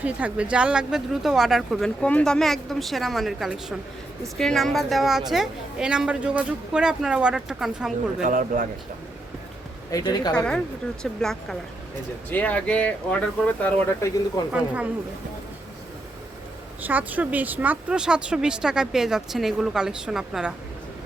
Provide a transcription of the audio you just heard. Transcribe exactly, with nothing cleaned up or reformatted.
Free থাকবে। যার লাগবে দ্রুত অর্ডার করবেন, কম দামে একদম সেরা মানের কালেকশন। স্ক্রিনে নাম্বার দেওয়া আছে, এই নাম্বারে যোগাযোগ করে আপনারা অর্ডারটা কনফার্ম করবেন। কালার ব্ল্যাক একটা। এইটারই কালার। কালার, এটা হচ্ছে ব্ল্যাক কালার। এই যে, যে আগে অর্ডার করবে তার অর্ডারটাই কিন্তু কনফার্ম। কনফার্ম হবে। সাতশো বিশ, মাত্র সাতশো বিশ টাকায় পেয়ে যাচ্ছেন এগুলো কালেকশন আপনারা।